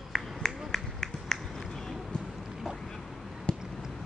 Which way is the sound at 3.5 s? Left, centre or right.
Left.